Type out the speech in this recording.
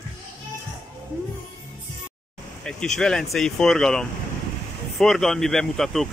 Egy kis velencei forgalom. Forgalmi bemutató.